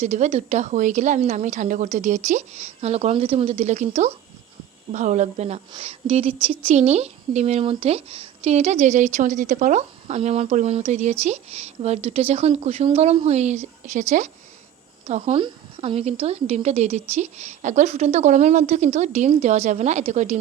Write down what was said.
দেবে। দুধটা হয়ে গেলে আমি নামিয়ে ঠান্ডা করতে দিয়েছি, নাহলে গরম দুধের মধ্যে দিলে কিন্তু ভালো লাগবে না। দিয়ে দিচ্ছি চিনি ডিমের মধ্যে। চিনিটা যে যার ইচ্ছে মতো দিতে পারো, আমি আমার পরিমাণ মতোই দিয়েছি। এবার দুধটা যখন কুসুম গরম হয়ে এসেছে তখন আমি কিন্তু ডিমটা দিয়ে দিচ্ছি। একবার ফুটন্ত গরমের মধ্যে কিন্তু ডিম দেওয়া যাবে না, এতে করে ডিম।